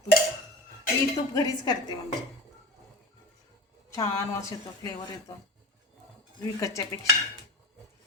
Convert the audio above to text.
तूप. मी तूप घरीच करते, म्हणजे छान वास येतो, फ्लेवर येतो विकतच्यापेक्षा.